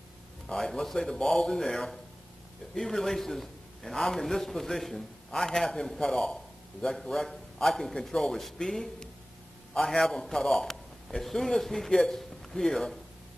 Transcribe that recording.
All right, let's say the ball's in there. If he releases and I'm in this position, I have him cut off. Is that correct? I can control his speed. I have him cut off. As soon as he gets here,